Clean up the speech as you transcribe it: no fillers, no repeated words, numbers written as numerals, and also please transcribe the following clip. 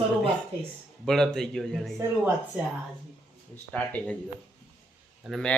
શરૂઆત થઈ. બળદ થઈ ગયો જાણે. શરૂઆત છે આ હજી. સ્ટાર્ટિંગ હજી તો. અને મેં.